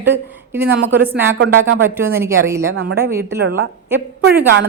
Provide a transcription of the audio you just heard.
ഇനി നമുക്കൊരു സ്നാക്ക് ഉണ്ടാക്കാൻ പറ്റുമെന്ന് എനിക്കറിയില്ല. നമ്മുടെ വീട്ടിലുള്ള എപ്പോഴും കാണുന്ന